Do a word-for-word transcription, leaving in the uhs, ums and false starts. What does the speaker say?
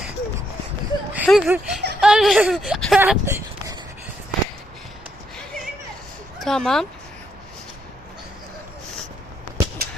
Tamam.